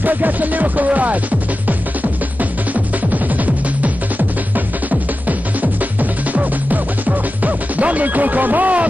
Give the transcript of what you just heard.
Go get the lyrical ride. London crew, come on.